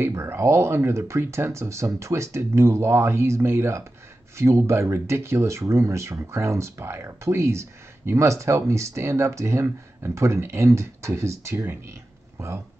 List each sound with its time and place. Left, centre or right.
0.0 s speech: right